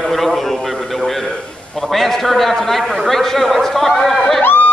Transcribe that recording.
Put up a little bit, but they'll get it. Well, the fans turned out tonight for a great show. Let's talk real quick.